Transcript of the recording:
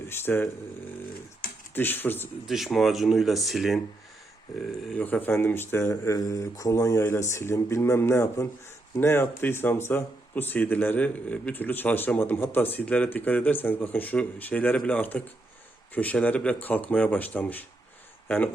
İşte diş macunuyla silin. Yok efendim işte kolonyayla silin. Bilmem ne yapın. Ne yaptıysamsa bu CD'leri bir türlü çalıştıramadım. Hatta CD'lere dikkat ederseniz bakın şu şeyleri bile artık köşeleri bile kalkmaya başlamış. Yani.